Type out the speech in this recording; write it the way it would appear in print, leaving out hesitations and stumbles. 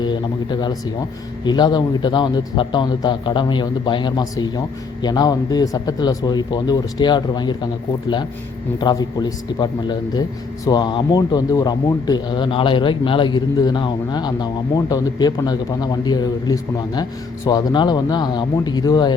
நம்மக்கிட்ட வேலை செய்யும். இல்லாதவங்ககிட்ட தான் வந்து சட்டம் வந்து கடமையை வந்து பயங்கரமாக செய்யும். ஏன்னா வந்து சட்டத்தில் ஸோ இப்போ வந்து ஒரு ஸ்டே ஆர்டர் வாங்கியிருக்காங்க கோர்ட்டில், டிராஃபிக் போலீஸ் டிபார்ட்மெண்ட்லேருந்து. ஸோ அமௌண்ட் வந்து ஒரு அமௌண்ட்டு, அதாவது 4000 ரூபாய்க்கு மேலே இருந்ததுன்னா அவங்க அந்த அமௌண்ட்டை வந்து பே பண்ணதுக்கப்புறம் தான் வண்டியை ரிலீஸ் பண்ணுவாங்க. ஸோ அதனால் வந்து அந்த அமௌண்ட்டு 20,000.